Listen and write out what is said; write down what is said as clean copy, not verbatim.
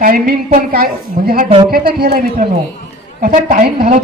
Timing पण काय म्हणजे हा डोक्याचा खेळ आहे मित्रांनो, कसा टाइम घालवतो.